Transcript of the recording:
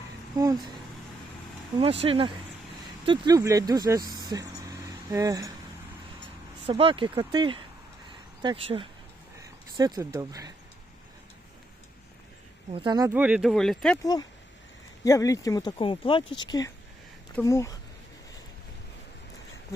Вон, в машинах. Тут люблять дуже собаки, коти. Так що все тут добре. От, а на дворі доволі тепло. Я в літньому такому платічці, тому.